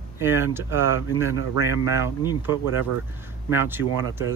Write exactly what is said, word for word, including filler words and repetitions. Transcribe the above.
And, uh, and then a RAM mount, and you can put whatever mounts you want up there.